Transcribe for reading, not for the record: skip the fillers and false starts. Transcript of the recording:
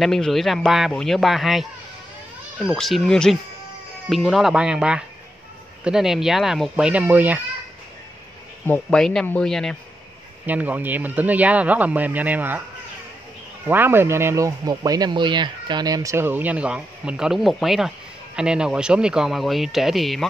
5 inch rưỡi, RAM 3, bộ nhớ 32. Cái một sim nguyên zin. Pin của nó là 3300. Tính anh em giá là 1750 nha. 1750 nha anh em. Nhanh gọn nhẹ, mình tính cái giá là rất là mềm nha anh em ạ. Quá mềm nha anh em luôn, 1750 nha, cho anh em sở hữu nhanh gọn. Mình có đúng một máy thôi. Anh em nào gọi sớm thì còn, mà gọi trễ thì mất.